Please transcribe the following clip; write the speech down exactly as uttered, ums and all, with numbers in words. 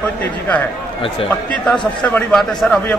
कोई तेजी का है। अच्छा। पत्ती तरफ सबसे बड़ी बात है सर, अभी।